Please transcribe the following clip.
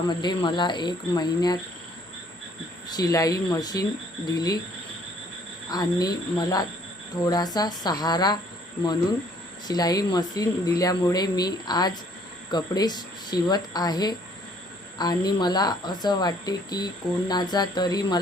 मध्ये मला एक महिन्यात शिलाई मशीन दिली आणि मला थोडासा सहारा म्हणून शिलाई मशीन दिल्यामुळे मी आज कपडे शिवत आहे आणि मला असं वाटते की कोणाचा तरी मला.